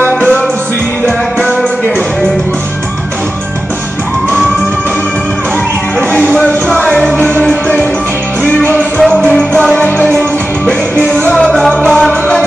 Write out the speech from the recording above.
I'd love to see that girl again. And we were trying different things, we were smoking funny things, making love out by the lake.